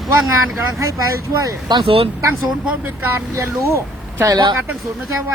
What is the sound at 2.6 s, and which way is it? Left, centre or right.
Speech, centre.